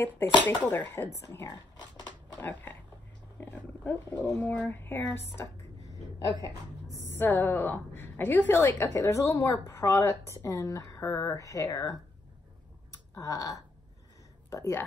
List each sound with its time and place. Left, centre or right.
0.5 s speech: left
1.5 s speech: left
2.4 s speech: left
6.4 s a sound: left
7.2 s a woman's voice: left
12.9 s clicking: left
14.5 s speech: left